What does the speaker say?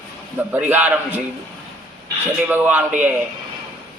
இந்த பரிகாரம் செய்து சனி பகவானுடைய.